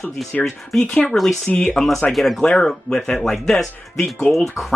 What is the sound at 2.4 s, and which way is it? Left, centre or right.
Speech, left.